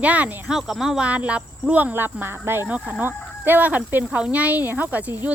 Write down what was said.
ยาเนี่ยเฮาก็มาหว่านรับรวงรับหมากได้เนาะค่ะเนาะ แต่ว่าคันเป็นข้าวใหญ่เนี่ยเฮาก็สิอยู่